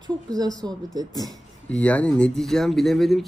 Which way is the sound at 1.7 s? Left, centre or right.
Centre.